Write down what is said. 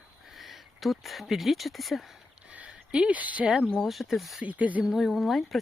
Тут підлічитися. І ще можете йти зі мною онлайн.